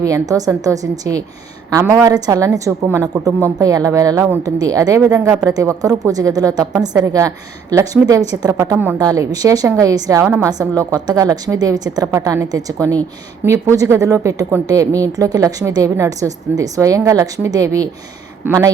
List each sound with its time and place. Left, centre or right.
0.0 s a woman's voice: centre